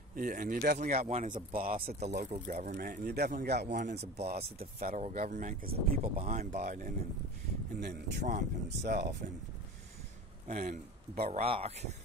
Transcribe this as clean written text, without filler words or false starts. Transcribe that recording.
Yeah, and you definitely got one as a boss at the local government, and you definitely got one as a boss at the federal government, because the people behind Biden and then Trump himself and Barack.